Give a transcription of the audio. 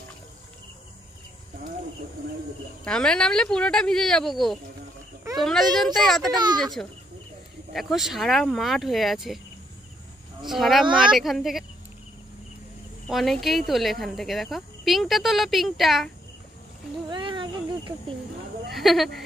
আমরা নামলে পুরোটা ভিজে যাবো গো, তোমরা দুজন তাই অতটা ভিজেছো। দেখো সারা মাঠ হয়ে আছে, সারা মাঠ। এখান থেকে অনেকেই তোলে, এখান থেকে। দেখো পিঙ্কটা তোলো, পিঙ্কটা। দুটো পিঙ্ক।